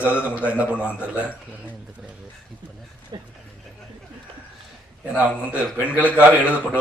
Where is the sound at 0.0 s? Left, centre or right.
Centre.